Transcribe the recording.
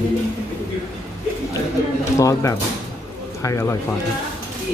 ซอสแบบ ไทยอร่อยกว่าครับ